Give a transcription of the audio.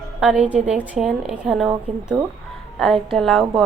আর এই যে দেখছেন এখানেও কিন্তু আরেকটা লাউ।